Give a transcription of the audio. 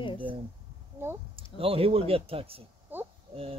And, No. No, he will get taxi.